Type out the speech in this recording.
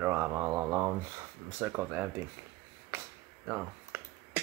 I'm all alone. Circle's empty. No.